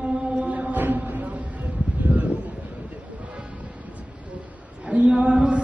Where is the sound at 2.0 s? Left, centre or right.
Right.